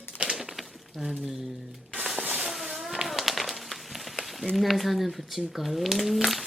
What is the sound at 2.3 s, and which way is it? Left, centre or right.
Insect, centre.